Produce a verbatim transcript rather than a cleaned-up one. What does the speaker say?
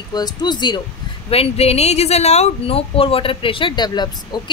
Equals to zero. When drainage is allowed, no pore water pressure develops. Okay.